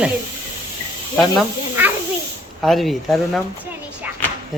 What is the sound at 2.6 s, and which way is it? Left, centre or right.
Speech, centre.